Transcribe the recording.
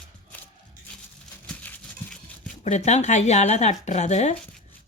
இப்படித்தான் கையால் தட்டுறது.